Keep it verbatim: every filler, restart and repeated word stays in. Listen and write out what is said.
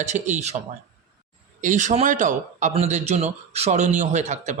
আছে এই সময়। এই সময়টাও আপনাদের জন্য স্মরণীয় হয়ে থাকতে পারে।